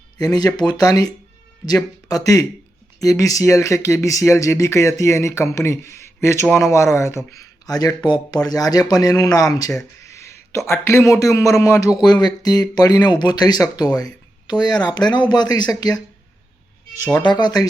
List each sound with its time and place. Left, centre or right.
0.2 s speech: left
7.7 s speech: left
10.0 s a sound: left
10.7 s speech: left
12.0 s speech: left
17.2 s speech: left